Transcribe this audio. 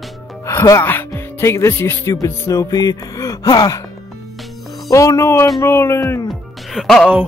Ha! Take this, you stupid Snowpea. Ha! Oh no, I'm rolling! Uh-oh.